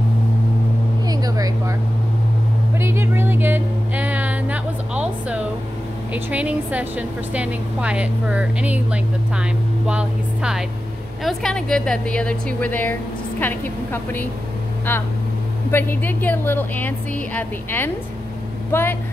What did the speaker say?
He didn't go very far, but he did really good. And that was also a training session for standing quiet for any length of time while he's tied. It was kind of good that the other two were there, just kind of keep him company. But he did get a little antsy at the end, but